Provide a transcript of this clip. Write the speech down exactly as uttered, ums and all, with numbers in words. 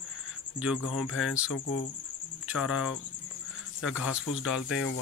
जो गाँव भैंसों को चारा या घास फूस डालते हैं।